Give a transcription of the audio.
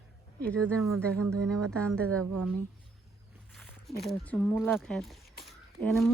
এই রোদের মধ্যে এখন ধনে পাতা আনতে যাব আমি। এটা হচ্ছে মূলা ক্ষেত, এখানে।